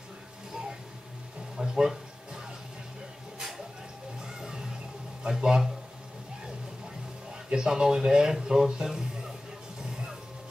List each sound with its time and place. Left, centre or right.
1.6 s a sound: centre
4.2 s music: centre
5.3 s speech: centre
7.4 s speech: centre
9.8 s music: centre